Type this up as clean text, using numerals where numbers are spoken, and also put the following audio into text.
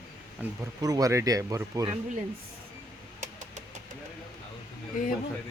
आणि भरपूर व्हरायटी आहे, भरपूर. ॲम्ब्युलन्स. हे बघ.